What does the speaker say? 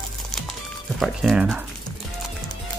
If I can.